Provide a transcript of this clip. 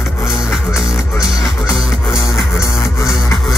(no speech)